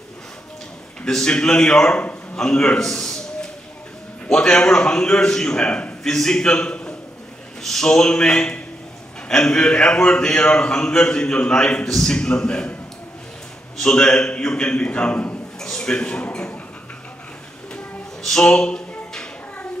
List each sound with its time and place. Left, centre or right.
1.0 s a man's voice: centre
6.0 s a man's voice: centre
13.7 s a man's voice: centre
18.2 s a sound: centre